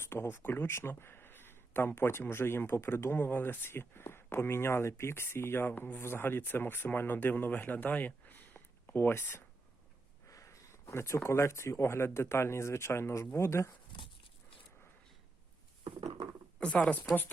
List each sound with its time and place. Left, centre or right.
0.0 s speech: left
10.2 s speech: left
16.6 s speech: centre